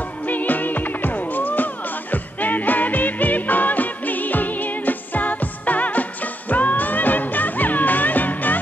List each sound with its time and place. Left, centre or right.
0.3 s music: left